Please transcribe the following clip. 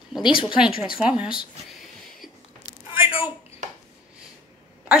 At least we're playing Transformers. I know. I